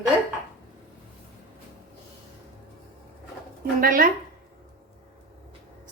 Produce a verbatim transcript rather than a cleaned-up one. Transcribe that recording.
ഉണ്ടല്ലേ.